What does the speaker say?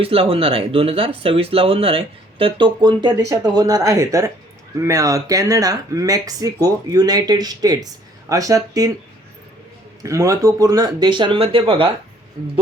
ला होणार आहे, 2026ला होणार आहे. तर तो कोणत्या देशात होणार आहे? तर Canada, Mexico, United states अशा तीन महत्त्वपूर्ण देशांमध्ये बघा.